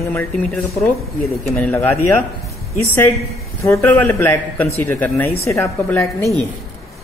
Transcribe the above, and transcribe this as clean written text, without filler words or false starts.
Multimeter का probe, ये देखिए मैंने लगा दिया। इस साइड थ्रोटल वाले ब्लैक को कंसीडर करना है, इस साइड आपका ब्लैक नहीं है।